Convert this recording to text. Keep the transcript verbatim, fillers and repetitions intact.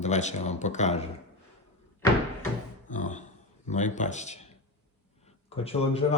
Dawajcie, ja wam pokażę. O, no i patrzcie. Kociołek.